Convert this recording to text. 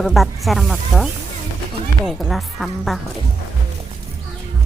বাচ্চার মতো, কিন্তু এগুলা সাম্বা হরিণ।